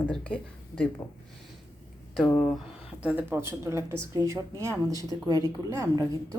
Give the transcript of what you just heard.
আপনাদেরকে দেব। তো আপনাদের পছন্দ হলে একটা স্ক্রিনশট নিয়ে আমাদের সাথে কোয়ারি করলে আমরা কিন্তু।